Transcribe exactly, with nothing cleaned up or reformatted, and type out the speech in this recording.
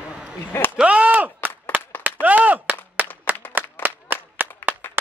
טוב! טוב!